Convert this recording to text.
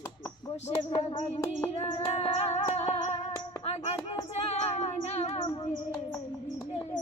বসে ভাবি নিরালা, আগে তো জানি না বন্ধে।